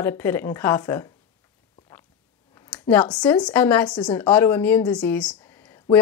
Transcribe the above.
Pitta, and Kapha. Now, since MS is an autoimmune disease, we